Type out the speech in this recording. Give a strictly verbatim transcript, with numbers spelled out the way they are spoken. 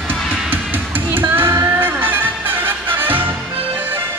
ดีมาก